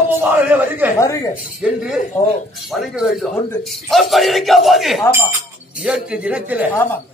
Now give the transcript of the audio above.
வருக வருக என்று வணங்க வேண்டும். உண்டு. அப்படி இருக்க போது ஆமா. நேற்று தினத்தில் ஆமா.